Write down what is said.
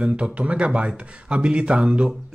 28 MB abilitando.